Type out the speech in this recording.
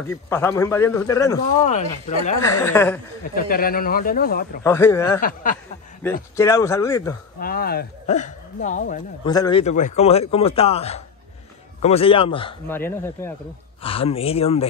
Aquí pasamos invadiendo su terreno. No, no hay problema. Estos terrenos no son de nosotros. Oh, sí, ¿verdad? ¿Quiere dar un saludito? Ah, no, bueno. Un saludito, pues. ¿Cómo está? ¿Cómo se llama? Mariano Cepeda Cruz. Ah, mire, hombre.